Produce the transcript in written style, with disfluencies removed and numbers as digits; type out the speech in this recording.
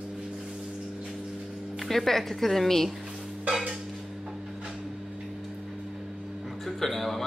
You're a better cooker than me. I'm a cooker now, am